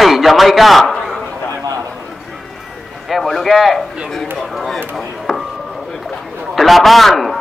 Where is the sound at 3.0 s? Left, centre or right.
Centre.